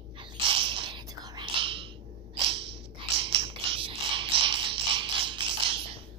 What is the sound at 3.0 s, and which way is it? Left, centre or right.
Mechanisms, right.